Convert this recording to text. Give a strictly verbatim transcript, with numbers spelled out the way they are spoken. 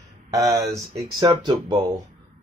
as acceptable.